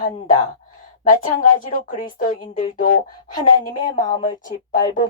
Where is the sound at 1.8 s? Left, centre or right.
Left.